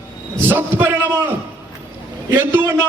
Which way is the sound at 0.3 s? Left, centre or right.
Right.